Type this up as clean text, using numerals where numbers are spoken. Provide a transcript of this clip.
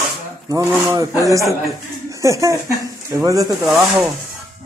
No, no, no, después de este trabajo.